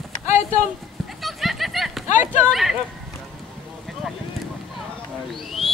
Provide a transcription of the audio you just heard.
Allez Tom. Allez Tom.